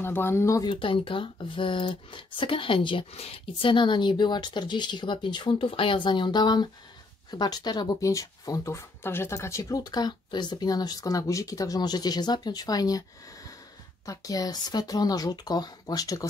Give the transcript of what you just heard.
Ona była nowiuteńka w second handzie i cena na niej była 40 chyba 5 funtów, a ja za nią dałam chyba 4 albo 5 funtów. Także taka cieplutka, to jest zapinane wszystko na guziki, także możecie się zapiąć fajnie. Takie swetro, narzutko, płaszczyko.